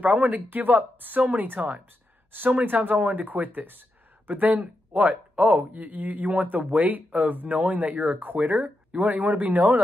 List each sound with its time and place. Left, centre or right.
0.0 s speech: right